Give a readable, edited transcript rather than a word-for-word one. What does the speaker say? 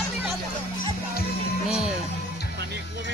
นี่